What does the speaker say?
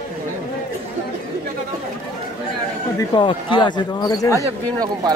দীপক, কি আছে তোমার কাছে? বিভিন্ন রকম।